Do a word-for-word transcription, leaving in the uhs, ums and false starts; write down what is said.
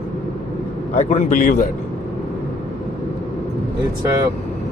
I couldn't believe that. It's a.